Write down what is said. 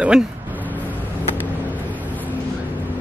One.